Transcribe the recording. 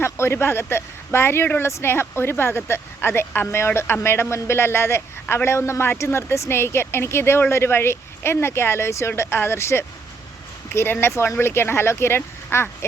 ഒരു ഭാഗത്ത്, ഭാര്യയോടുള്ള സ്നേഹം ഒരു ഭാഗത്ത്. അതെ, അമ്മയോട്, അമ്മയുടെ മുൻപിലല്ലാതെ അവളെ ഒന്ന് മാറ്റി നിർത്തി സ്നേഹിക്കാൻ എനിക്കിതേ ഉള്ളൊരു വഴി എന്നൊക്കെ ആലോചിച്ചുകൊണ്ട് ആദർശ് കിരണിനെ ഫോൺ വിളിക്കണം. ഹലോ കിരൺ, ആ.